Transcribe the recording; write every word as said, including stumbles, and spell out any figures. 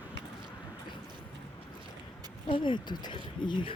Але тут їх.